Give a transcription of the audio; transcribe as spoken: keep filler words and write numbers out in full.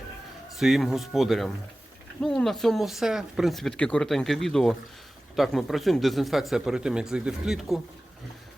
Своїм господарям. Ну, на цьому все. В принципі, таке коротеньке відео. Так ми працюємо. Дезінфекція перед тим, як зайти в клітку.